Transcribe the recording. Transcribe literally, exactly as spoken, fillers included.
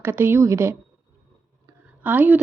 ಕಥೆಯೂ ಇದೆ. ಆಯುಧ.